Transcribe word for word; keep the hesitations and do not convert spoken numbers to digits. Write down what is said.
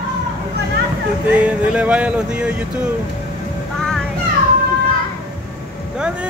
Dile bye a los niños de YouTube. Bye. Dani.